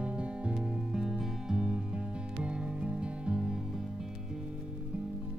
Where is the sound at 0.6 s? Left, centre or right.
Centre.